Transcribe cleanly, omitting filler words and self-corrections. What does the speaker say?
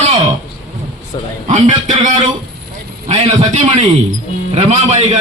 అంబేద్కర్ గారు, ఆయన సతీమణి రమాబాయి గారు.